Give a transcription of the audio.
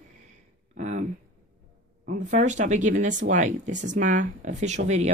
On the 1st, I'll be giving this away. This is my official video.